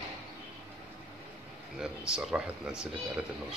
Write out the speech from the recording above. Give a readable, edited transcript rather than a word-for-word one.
صرحت نزلت قالت انه.